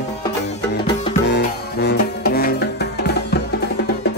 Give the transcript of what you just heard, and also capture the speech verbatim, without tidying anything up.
(no speech)